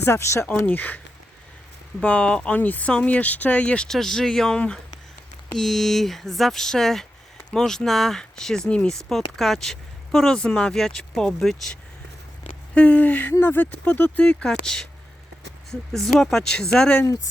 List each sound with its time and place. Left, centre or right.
0.0 s speech: left
0.6 s speech: left
2.0 s speech: centre
15.9 s speech: centre